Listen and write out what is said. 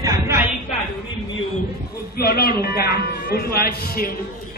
Àdúrà yín gbà lórí mi o, mo gbé Ọlọ́run ga, Olúwa ṣeun.